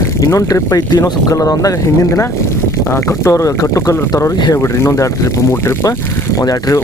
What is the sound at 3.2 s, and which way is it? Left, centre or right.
Speech, left.